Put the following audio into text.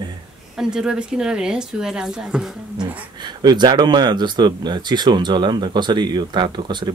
अनि त्यो रोएपछि किन रोयो भने सुगेर आउँछ, आँसु। यो जाडोमा जस्तो चिसो हुन्छ होला नि त, कसरी यो तातो कसरी?